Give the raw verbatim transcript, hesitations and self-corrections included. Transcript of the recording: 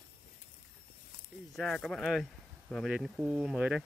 Đi ra các bạn ơi, vừa mới đến khu mới đây.